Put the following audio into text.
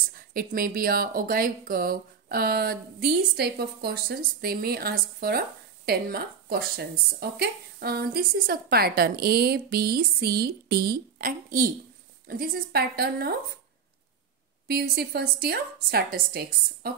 It may be a ogive curve. These type of questions they may ask for a 10 mark questions. Okay, this is a pattern A, B, C, D and E. This is pattern of PUC first year statistics.